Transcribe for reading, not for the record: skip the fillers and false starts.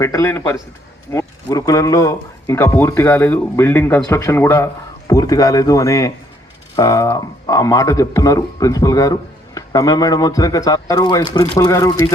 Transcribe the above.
పెట్టలేని పరిస్థితి. గురుకులంలో ఇంకా పూర్తి కాలేదు, బిల్డింగ్ కన్స్ట్రక్షన్ కూడా పూర్తి కాలేదు అనే ఆ మాట చెప్తున్నారు ప్రిన్సిపల్ గారు. రమ్య మేడం వచ్చినాక చాలు, వైస్ ప్రిన్సిపల్ గారు, టీచర్.